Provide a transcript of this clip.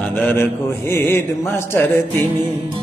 बाँदरको head master तिमी।